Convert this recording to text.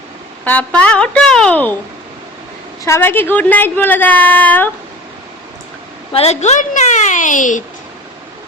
পাপা ওঠো, সবাইকে good night বলে দাও, বলো গুড নাইট।